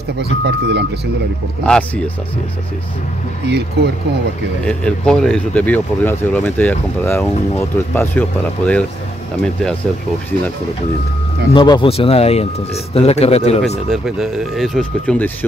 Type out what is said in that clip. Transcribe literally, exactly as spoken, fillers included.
Esta va a ser parte de la ampliación del aeropuerto. Así es, así es, así es. ¿Y el cover cómo va a quedar? El, el cover en su debido oportunidad seguramente ya comprará un otro espacio para poder realmente hacer su oficina correspondiente. No va a funcionar ahí entonces, eh, tendrá que retirarse. De repente, de repente, eso es cuestión de decisión.